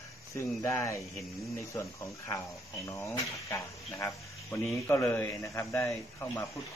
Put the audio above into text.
ซึ่งได้เห็นในส่วนของข่าวของน้องผักกาดนะครับ วันนี้ก็เลยนะครับได้เข้ามาพูด